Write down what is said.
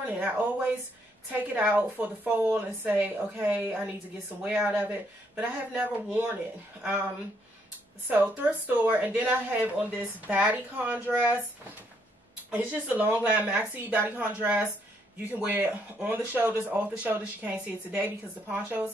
It. I always take it out for the fall and say, okay, I need to get some wear out of it, but I have never worn it. So thrift store, and then I have on this bodycon dress. It's just a long line maxi bodycon dress. You can wear it on the shoulders, off the shoulders. You can't see it today because the poncho is